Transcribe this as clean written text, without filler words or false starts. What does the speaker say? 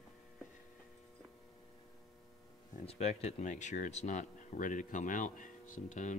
Inspect it and make sure it's not ready to come out. Sometimes